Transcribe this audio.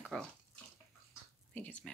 Mackerel. I think it's mackerel.